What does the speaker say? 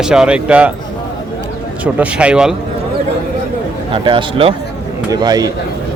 আর একটা ছোট সাইওয়াল হাটে আসলো যে ভাই।